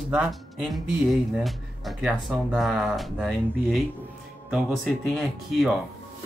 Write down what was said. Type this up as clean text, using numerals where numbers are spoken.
Da NBA, né? A criação da NBA. Então você tem aqui, ó.